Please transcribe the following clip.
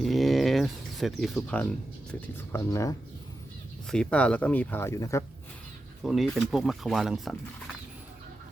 นี่เศรษฐีสุพรรณเศรษฐีสุพรรณนะ สีป่าแล้วก็มีผ่าอยู่นะครับ พวกนี้เป็นพวกมัคควารังสรรค์